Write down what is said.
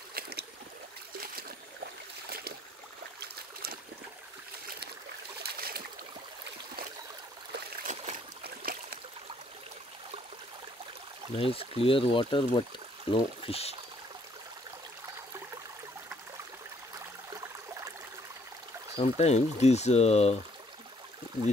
Nice clear water, but no fish. Sometimes this